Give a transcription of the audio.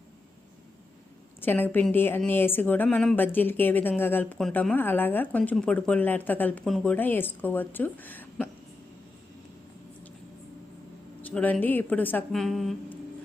శనగపిండి అన్నీ వేసి కూడా మనం బజ్జీలకి ఏ విధంగా కలుపుకుంటామో అలాగా కొంచెం పొడి పొడిలాడుతూ కలుపుకుని కూడా వేసుకోవచ్చు. చూడండి, ఇప్పుడు సగం.